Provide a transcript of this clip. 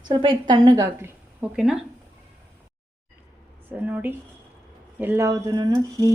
ಸ್ವಲ್ಪ ಇದು ತಣ್ಣಗಾಗಲಿ, ಓಕೆನಾ? ಸೊ ನೋಡಿ, ಎಲ್ಲವುದನ್ನು.